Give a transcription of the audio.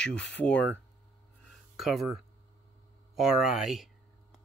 Issue 4, cover RI.